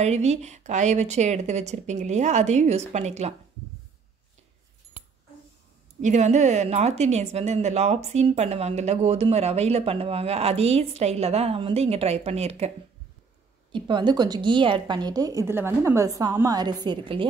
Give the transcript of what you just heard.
கழுவி காய வச்சு எடுத்து வச்சுருப்பீங்க இல்லையா, அதையும் யூஸ் பண்ணிக்கலாம். இது வந்து நார்த் இந்தியன்ஸ் வந்து இந்த லாப்சின்னு பண்ணுவாங்கல்ல, கோதுமை ரவையில் பண்ணுவாங்க, அதே ஸ்டைலில் தான் நான் வந்து இங்கே ட்ரை பண்ணியிருக்கேன். இப்போ வந்து கொஞ்சம் கீ ஆட் பண்ணிவிட்டு இதில் வந்து நம்ம சாம அரிசி இருக்கு இல்லையா,